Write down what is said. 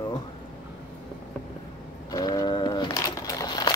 And